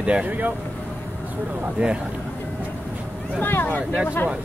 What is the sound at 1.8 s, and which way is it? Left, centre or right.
Speech, right.